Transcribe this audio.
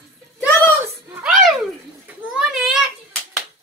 Doubles! Come on, Ant!